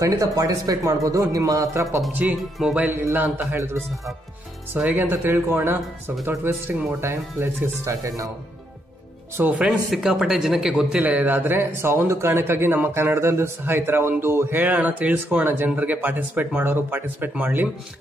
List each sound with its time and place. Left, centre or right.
0.0 s speech: right
1.8 s speech: right
2.9 s speech: right
4.7 s speech: right
5.1 s speech: right
7.8 s speech: right
9.4 s speech: right
9.9 s speech: centre
11.0 s speech: right
11.9 s speech: right
13.0 s speech: right